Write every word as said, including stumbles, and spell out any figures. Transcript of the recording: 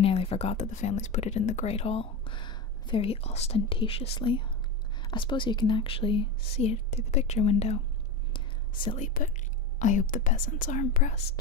Nearly forgot that the family's put it in the Great Hall. Very ostentatiously. I suppose you can actually see it through the picture window. Silly, but I hope the peasants are impressed.